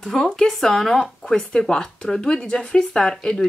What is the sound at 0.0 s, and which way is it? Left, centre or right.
Speech, centre.